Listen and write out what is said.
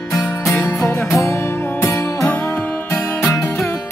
Waiting for the whole to